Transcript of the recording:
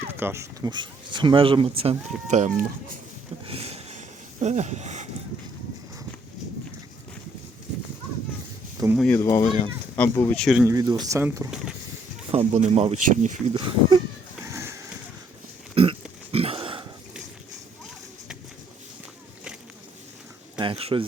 Підкажу, тому що за межами центру темно. Тому є два варіанти. Або вечірнє відео з центру, або нема вечірніх відео. А якщо